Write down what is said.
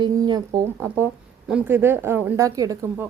പോവും. അപ്പോൾ നമുക്കിത് ഉണ്ടാക്കിയെടുക്കുമ്പോൾ.